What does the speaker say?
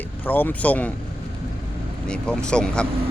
พร้อมส่ง นี่พร้อมส่งครับ